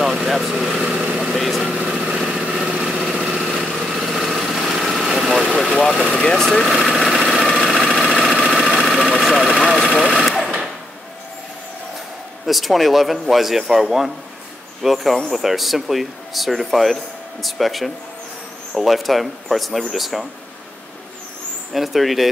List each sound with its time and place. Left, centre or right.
0.0 s vehicle: centre
1.6 s vehicle: right
1.9 s vehicle: centre
6.1 s speech: centre
7.0 s engine: centre
9.2 s vehicle: centre
10.0 s sewing machine: centre
12.4 s speech: centre
21.7 s speech: centre